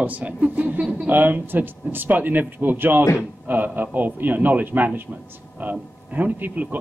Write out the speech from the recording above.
I was saying. So despite the inevitable jargon of knowledge management, how many people have got